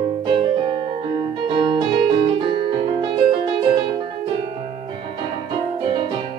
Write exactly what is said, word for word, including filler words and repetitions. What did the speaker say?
(no speech)